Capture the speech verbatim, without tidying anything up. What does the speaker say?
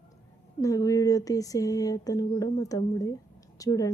నాకు వీడియో తీసే అతను కూడా మా తమ్ముడే. చూడండి.